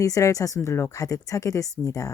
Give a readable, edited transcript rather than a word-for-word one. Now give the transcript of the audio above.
이스라엘 자손들로 가득 차게 됐습니다.